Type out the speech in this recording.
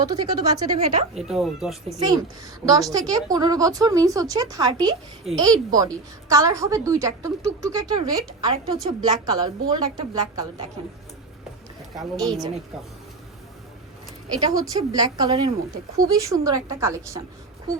কত থেকে কত বাচ্চাদের ভাই এটা? এটাও 10 থেকে সেম, 10 থেকে 15 বছর, মিনস হচ্ছে 38 বডি। কালার হবে দুইটা, একদম টুকটুকে একটা রেড আর একটা হচ্ছে black colour, bold একটা ব্ল্যাক কালার দেখেন। এই যে। কালো মানে অনেক কালো। এটা হচ্ছে ব্ল্যাক কালারের মধ্যে খুবই সুন্দর একটা কালেকশন, খুব।